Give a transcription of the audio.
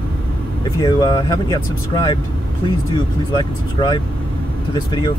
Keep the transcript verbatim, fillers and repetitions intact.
If you uh, haven't yet subscribed, please do. Please like and subscribe to this video.